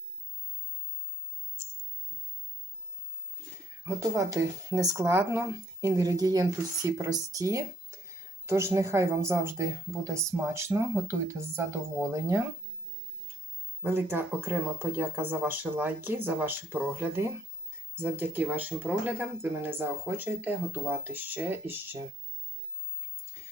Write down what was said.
Готувати нескладно, інгредієнти всі прості, тож нехай вам завжди буде смачно, готуйте з задоволенням. Велика окрема подяка за ваші лайки, за ваші прогляди. Завдяки вашим проглядам ви мене заохочуєте готувати ще і ще.